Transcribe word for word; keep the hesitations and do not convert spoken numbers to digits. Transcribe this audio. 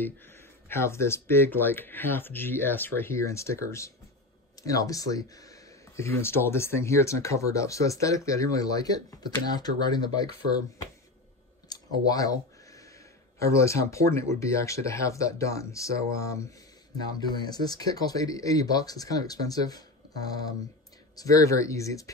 Have this big like half G S right here in stickers. And obviously if you install this thing here, it's gonna cover it up. So aesthetically, I didn't really like it. But then after riding the bike for a while, I realized how important it would be actually to have that done. So um, now I'm doing it. So this kit costs eighty, eighty bucks. It's kind of expensive. Um, it's very, very easy. It's